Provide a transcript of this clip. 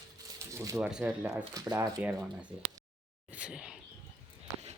બુધવાર છે એટલે આ કપડાં આ પહેરવાના છે.